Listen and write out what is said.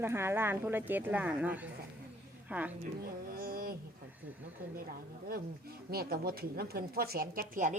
ละ5 ล้านผู้ละ7 ล้านเนาะ ค่ะ เอ้ยให้ข่อยถืกนำเพิ่นได้หลายเด้อแม่ก็บ่ถืกนำเพิ่นพอแสนจักเที่ยเด้